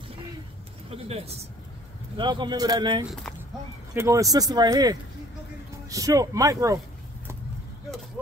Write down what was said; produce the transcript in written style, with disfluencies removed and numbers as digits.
Look at this. Y'all gonna remember that name. Here go his sister right here. Short, micro.